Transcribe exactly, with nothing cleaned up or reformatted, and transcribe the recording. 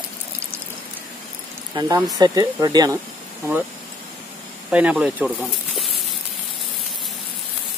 രണ്ടാമത്തെ സെറ്റ് റെഡിയാണ്. നമ്മൾ പൈനാപ്പിൾ വെച്ച് കൊടുക്കണം.